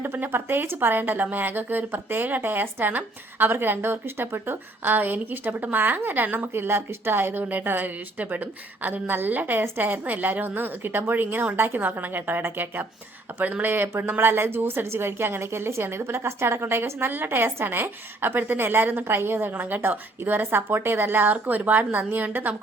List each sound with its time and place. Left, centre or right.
0.0 s speech: right